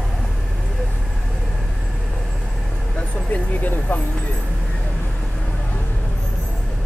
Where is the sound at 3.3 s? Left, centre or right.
Left.